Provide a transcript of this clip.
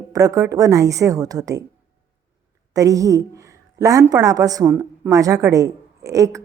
प्रकट व नाहीसे होत होते. तरीही लहानपणापासून माझ्याकडे एक.